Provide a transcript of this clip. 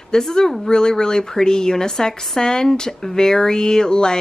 This is a really, really pretty unisex scent. Very